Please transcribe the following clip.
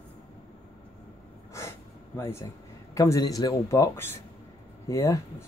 Amazing. Comes in its little box here.